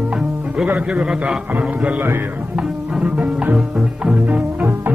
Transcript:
O gara kebe xata, ana Hamdallahi ya.